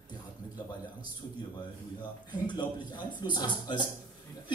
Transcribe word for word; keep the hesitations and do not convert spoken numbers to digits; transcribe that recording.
Der hat mittlerweile Angst vor dir, weil du ja unglaublich Einfluss hast als